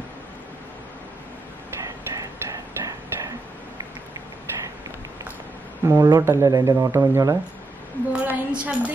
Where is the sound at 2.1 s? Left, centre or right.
Right.